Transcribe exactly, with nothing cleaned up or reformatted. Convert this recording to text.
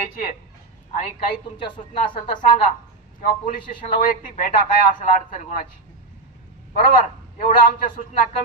घ्यायची आहे आणि काही तुमच्या सूचना असेल तर सांगा किंवा पोलीस स्टेशनला वैयक्तिक भेटा, काय असेल अडचण कोणाची, बरोबर. एवढं आमच्या सूचना कमी.